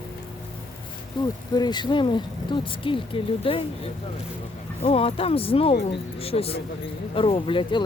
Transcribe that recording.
Тут перейшли ми, тут скільки людей. О, а там знову щось роблять.